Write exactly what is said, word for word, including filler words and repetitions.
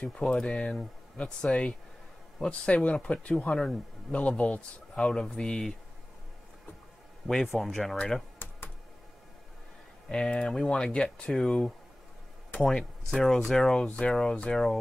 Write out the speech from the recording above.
To put in, let's say, let's say we're going to put two hundred millivolts out of the waveform generator, and we want to get to zero point zero zero zero zero.